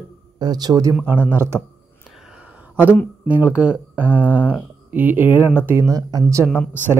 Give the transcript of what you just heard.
ചോദ്യം ആണെന്നർത്ഥം. അതും നിങ്ങൾക്ക് ഈ 7 എണ്ണത്തിൽ നിന്ന് 5 എണ്ണം സെലക്ട്.